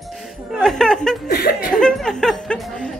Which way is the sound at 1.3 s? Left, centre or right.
Left.